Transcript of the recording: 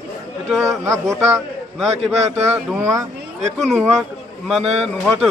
এইটো না বতাহ না কিবা এটা ধোঁৱা একো নোহোৱা, মানে নোহোৱাটো।